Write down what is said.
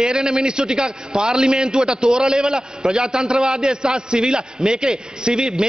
තේරෙන මිනිස්සු ටිකක් පාර්ලිමේන්තුවට තෝරලා එවලා ප්‍රජාතන්ත්‍රවාදය සහ සිවිල මේකේ.